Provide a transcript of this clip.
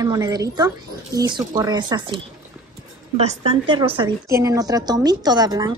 El monederito y su correa es así. Bastante rosadito. Tienen otra Tommy toda blanca.